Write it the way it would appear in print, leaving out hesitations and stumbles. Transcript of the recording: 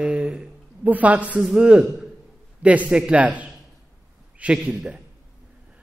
Bu farksızlığı destekler şekilde.